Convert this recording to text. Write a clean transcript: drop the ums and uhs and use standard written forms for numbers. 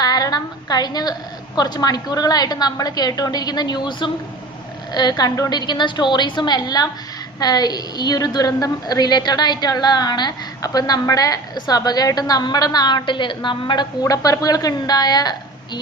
കാരണം കഴിഞ്ഞ കുറച്ച് മണിക്കൂറുകളായിട്ട് നമ്മൾ കേട്ടുകൊണ്ടിരിക്കുന്ന ന്യൂസും കണ്ടുകൊണ്ടിരിക്കുന്ന സ്റ്റോറീസും എല്ലാം ഈ ഒരു ദുരന്തം റിലേറ്റഡ് ആയിട്ടുള്ളതാണ്. അപ്പം നമ്മുടെ സ്വാഭാവികമായിട്ടും നമ്മുടെ നാട്ടിൽ നമ്മുടെ കൂടപ്പിറപ്പുകൾക്കുണ്ടായ ഈ